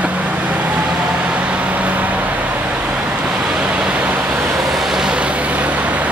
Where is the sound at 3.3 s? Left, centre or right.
Centre.